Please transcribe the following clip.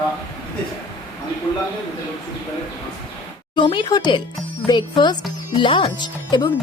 দিতে চাই। আমি কল্যাণ দেব, নেতাজি উচ্চ বিদ্যালয়ের প্রধান শিক্ষক। সমীর hotel, breakfast, lunch এবং।